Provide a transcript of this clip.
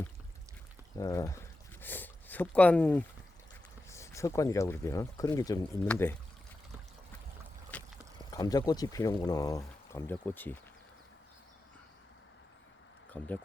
습관이라고 그러나 그런 게 좀 있는데, 감자꽃이 피는구나. 감자꽃이.